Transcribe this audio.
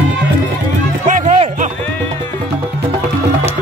Baik, hei.